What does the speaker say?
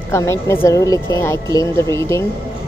Comment में ज़रूर लिखें I claim the reading.